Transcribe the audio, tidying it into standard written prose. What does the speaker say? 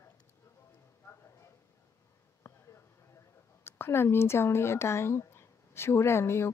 ခုနမျဉ်းကြောင်းလေးအတိုင်းရိုးတံလေးကို။